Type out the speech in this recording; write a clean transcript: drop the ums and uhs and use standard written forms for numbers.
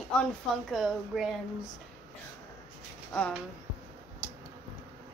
On Funko brands.